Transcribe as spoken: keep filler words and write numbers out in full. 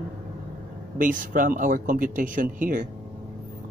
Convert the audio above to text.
Based from our computation here.